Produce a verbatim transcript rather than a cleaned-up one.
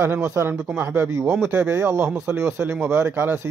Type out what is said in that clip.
أهلا وسهلا بكم أحبابي ومتابعي، اللهم صل وسلم وبارك على سيدنا.